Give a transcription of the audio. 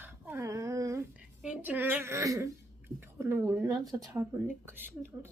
이제는 저는 울면서 자르니까 신경.